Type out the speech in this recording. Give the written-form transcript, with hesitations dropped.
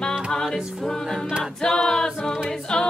My heart is full and my door's always open.